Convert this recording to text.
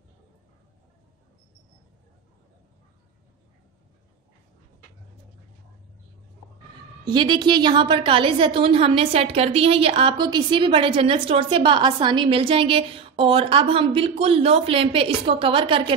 ये देखिए यहाँ पर काले जैतून हमने सेट कर दिए हैं। ये आपको किसी भी बड़े जनरल स्टोर से बआसानी मिल जाएंगे। और अब हम बिल्कुल लो फ्लेम पे इसको कवर करके।